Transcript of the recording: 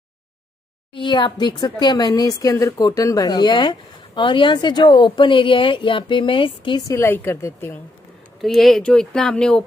ये आप देख सकते हैं मैंने इसके अंदर कॉटन भर लिया है और यहाँ से जो ओपन एरिया है यहाँ पे मैं इसकी सिलाई कर देती हूँ। तो ये जो इतना हमने